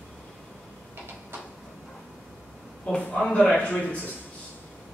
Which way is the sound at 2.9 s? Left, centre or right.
Left.